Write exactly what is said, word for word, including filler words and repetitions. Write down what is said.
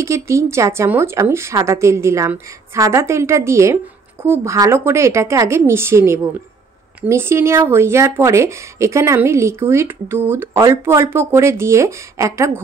থেকে তিন চা চামচ আমি সাদা তেল দিলাম। সাদা তেলটা দিয়ে খুব ভালো করে এটাকে আগে মিশিয়ে নেব। মিশিয়ে নেওয়া হয়ে যাওয়ার পরে এখানে আমি লিকুইড দুধ অল্প অল্প করে দিয়ে একটা।